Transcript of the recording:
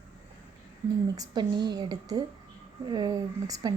நீங்கள் மிக்ஸ் பண்ணி எடுத்து மிக்ஸ் பண்ணி.